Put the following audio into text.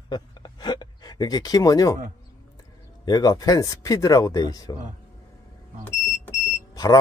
이렇게 키면요. 얘가 팬 스피드라고 돼 있어. 바람.